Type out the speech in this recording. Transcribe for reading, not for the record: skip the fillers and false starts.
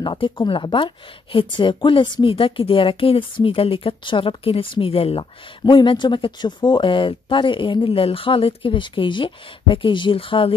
نعطيكم العبار، حيت كل سميده كي دايرة، كاينه السميده اللي كتشرب، كاينه السميده لا. المهم نتوما كتشوفوا الطريق يعني الخليط كيفاش كيجي، فكيجي الخليط.